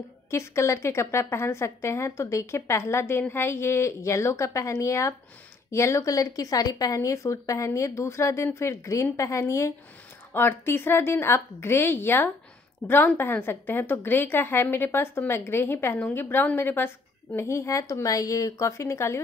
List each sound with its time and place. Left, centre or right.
0.3 s a woman's voice: left
10.3 s a woman's voice: left